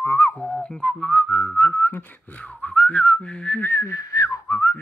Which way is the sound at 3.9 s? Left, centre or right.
Left.